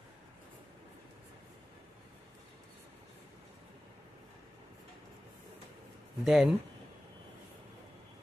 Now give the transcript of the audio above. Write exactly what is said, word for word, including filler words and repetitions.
Then.